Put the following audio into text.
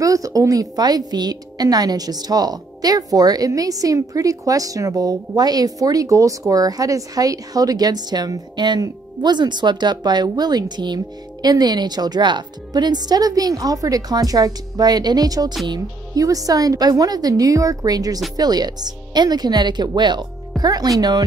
Both only 5 feet and 9 inches tall. Therefore, it may seem pretty questionable why a 40-goal scorer had his height held against him and wasn't swept up by a willing team in the NHL draft. But instead of being offered a contract by an NHL team, he was signed by one of the New York Rangers affiliates and the Connecticut Whale, currently known